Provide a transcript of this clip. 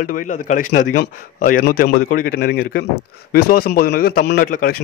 World வைடில் அது collection அதிகம், 250 கோடி கிட்ட நெருங்கி இருக்குது. விசுவாசம் பொறுத்த வரைக்கும் தமிழ்நாட்டில் கலெக்ஷன்.